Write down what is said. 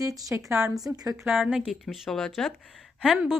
Çiçəklərimizin köklərinə getmiş olacaq. Həm bu